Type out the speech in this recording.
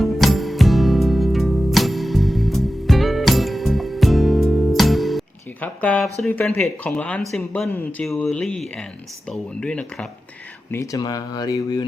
โอเคครับกับสวัสดีแฟนเพจของร้าน Simple Jewelry and Stone ด้วยนะครับ วันนี้จะมารีวิว